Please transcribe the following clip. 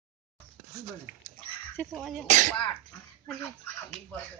Situ aja. Aja.